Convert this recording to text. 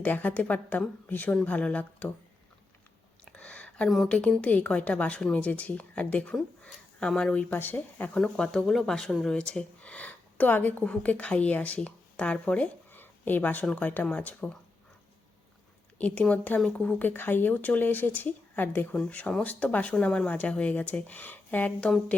দেখাতে পারতাম ভীষণ ভালো লাগতো। আর মোটে কিন্তু এই কয়টা বাসন মেজেছি। আর দেখুন আমার ওই পাশে এখনও কতগুলো বাসন রয়েছে। তো আগে কুহুকে খাইয়ে আসি, তারপরে এই বাসন কয়টা মাজবো। ইতিমধ্যে আমি কুহুকে খাইয়েও চলে এসেছি। আর দেখুন সমস্ত বাসন আমার মাজা হয়ে গেছে একদম।